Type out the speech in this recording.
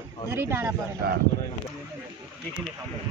धेरै डाँडा पऱ्यो।